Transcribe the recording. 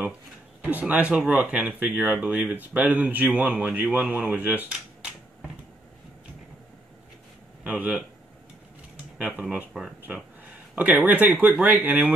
Just a nice overall cannon figure, I believe. It's better than the G1 one. G1 one was just, that was it. Yeah, for the most part. So, okay, we're going to take a quick break, and then